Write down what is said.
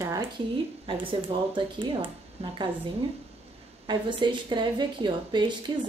Aqui, aí você volta aqui, ó, na casinha. Aí você escreve aqui, ó, pesquisar.